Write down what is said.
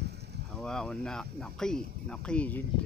هواء نقي نقي جدا.